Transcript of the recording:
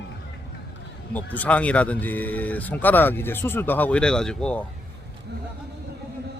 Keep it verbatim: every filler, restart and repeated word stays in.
뭐 부상이라든지 손가락 이제 수술도 하고 이래가지고.